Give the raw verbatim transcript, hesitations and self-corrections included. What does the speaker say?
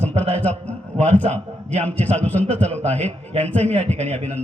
संप्रदायाचा वारसा जे आमचे साधू संत चालवत आहेत, यांचंही मी या ठिकाणी अभिनंदन.